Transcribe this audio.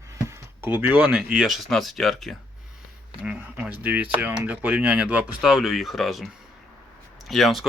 Клубіони і є 16 арки. Ось дивіться, я вам для порівняння два поставлю їх разом. Я вам скажу.